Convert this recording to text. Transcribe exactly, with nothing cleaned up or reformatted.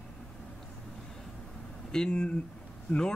In node.